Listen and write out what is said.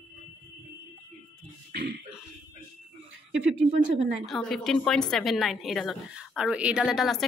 এই 15.79। অঁ, 15.79 এইডালত। আৰু এইডাল এডাল আছে।